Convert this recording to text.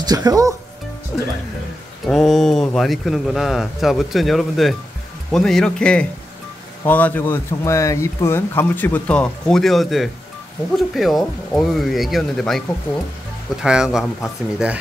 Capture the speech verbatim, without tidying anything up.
진짜요? 진짜 많이 커요. 오, 많이 크는구나. 자, 아무튼 여러분들 오늘 이렇게 와가지고 정말 이쁜 가물치부터 고대어들, 어, 호접해요. 어휴, 애기였는데 많이 컸고 또 다양한 거 한번 봤습니다.